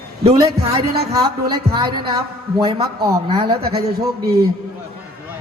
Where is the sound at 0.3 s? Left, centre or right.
Centre.